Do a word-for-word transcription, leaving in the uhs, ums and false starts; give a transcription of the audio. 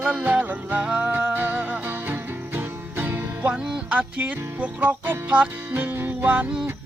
ลาลาลาลา วันอาทิตย์พวกเราก็พักหนึ่งวัน